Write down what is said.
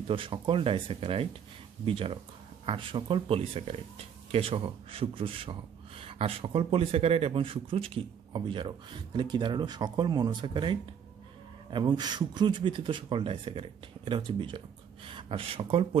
সকল ডাইস্যাকারাইড বিজারক আর সকল পলিস্যাকারাইড কে সহ? সুক্রোজ সহ। আর সকল পলিস্যাকারাইড এবং সুক্রোজ কি? অবিজারক। তাহলে কি দাঁড়ালো? সকল মনোস্যাকারাইড এবং সুক্রোজ ব্যতীত সকল ডাইস্যাকারাইড, এটা হচ্ছে বিজারক। আর সকল